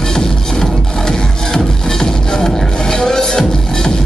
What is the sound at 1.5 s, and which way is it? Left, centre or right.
Music, centre.